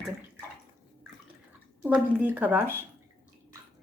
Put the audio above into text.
Olabildiği kadar.